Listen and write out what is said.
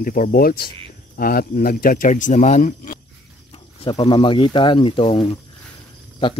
24 volts at nagcha-charge naman sa pamamagitan nitong